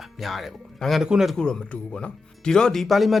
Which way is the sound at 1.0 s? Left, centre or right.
Centre.